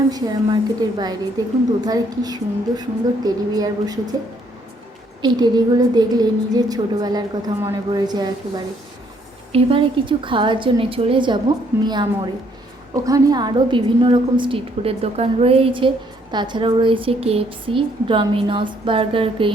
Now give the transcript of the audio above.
Share মার্কেটের বাইরে দেখুন দুধারে কি সুন্দর সুন্দর টেডি বিয়ার বসেছে। এই টেডিগুলো দেখলে নিজের ছোটোবেলার কথা মনে পড়ে যায় একেবারে। এবারে কিছু খাওয়ার জন্যে চলে যাব মিয়ামোড়ে। ওখানে আরও বিভিন্ন রকম স্ট্রিট ফুডের দোকান রয়েইছে। তাছাড়াও রয়েছে KFC, Domino's, burger king.